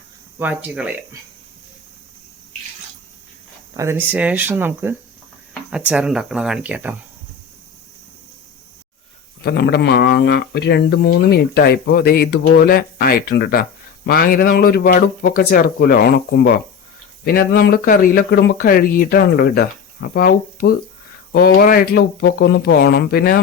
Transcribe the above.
വാറ്റി കളയാം. അതിന് ശേഷം നമുക്ക് അച്ചാറുണ്ടാക്കണ കാണിക്കാം കേട്ടോ. അപ്പം നമ്മുടെ മാങ്ങ ഒരു 2-3 മിനിറ്റായപ്പോൾ അതേ ഇതുപോലെ ആയിട്ടുണ്ട് കേട്ടോ. മാങ്ങയിൽ നമ്മൾ ഒരുപാട് ഉപ്പൊക്കെ ചേർക്കുമല്ലോ ഉണക്കുമ്പോൾ. പിന്നെ അത് നമ്മൾ കറിയിലൊക്കെ ഇടുമ്പോൾ കഴുകിയിട്ടാണല്ലോ ഇടുക. അപ്പോൾ ആ ഉപ്പ് ഓവറായിട്ടുള്ള ഉപ്പൊക്കെ ഒന്ന് പോകണം. പിന്നെ.